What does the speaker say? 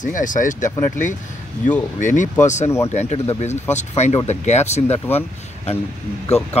I suggest definitely you, any person want to enter in the business, first find out the gaps in that one and go.